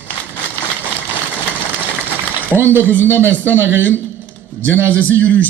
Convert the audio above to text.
19'unda Mestan Agay'ın cenazesi yürüyüşe.